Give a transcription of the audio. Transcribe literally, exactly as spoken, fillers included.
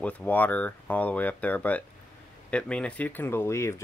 With water all the way up there. But I mean, if you can believe.